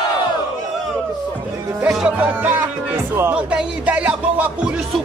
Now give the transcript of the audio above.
Deixa eu voltar. Pessoal. Não tem ideia boa, por isso.